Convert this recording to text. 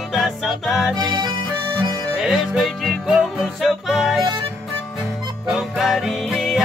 Da saudade, respeite como seu pai, com carinho.